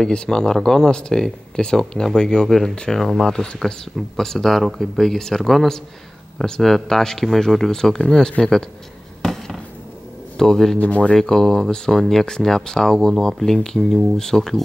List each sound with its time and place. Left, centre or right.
0.0 s speech: centre
3.0 s speech: centre
9.2 s fireworks: centre
10.3 s a man's voice: centre
10.8 s speech: left
11.1 s speech: centre